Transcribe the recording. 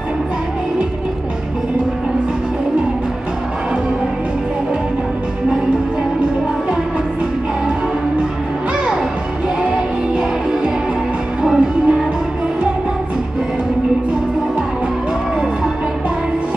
ใจให้นิดนิดแต่ดูเธอชักใช่ไหม ดูว่าเพียงใจเรื่องนั้นมันจะดูว่าการตัดสินกัน เย่เย่เย่คนน่ารักเยอะแยะน่าจะเดินอยู่ทั่วๆไปแต่ชอบไปตา